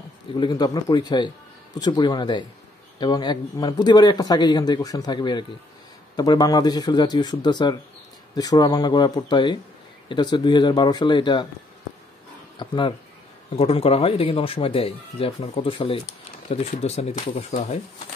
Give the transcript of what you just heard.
এগুলো কিন্তু আপনার পরীক্ষায় প্রচুর পরিমাণে দেয় এবং মানে প্রতিবারই একটা থাকে, যেখান থেকে কোশ্চেন থাকবে আর কি। তারপরে বাংলাদেশ আসলে জাতীয় শুদ্ধাচার যে সোনার বাংলা গড়া প্রত্যয়ে, এটা হচ্ছে 2012 সালে এটা আপনার গঠন করা হয়। এটা কিন্তু অনেক সময় দেয় যে আপনার কত সালে জাতীয় শুদ্ধাচার নীতি প্রকাশ করা হয়।